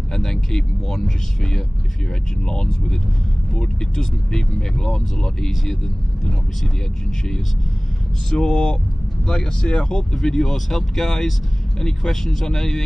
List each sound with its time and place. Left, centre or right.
0.1 s vehicle: centre
2.4 s speech: centre
8.3 s speech: centre